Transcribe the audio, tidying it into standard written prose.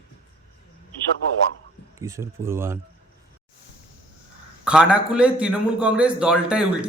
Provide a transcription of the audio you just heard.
Kishorepur 1। Kishorepur 1। খানাকুলে Trinamool Congress দলটাই উল্টে।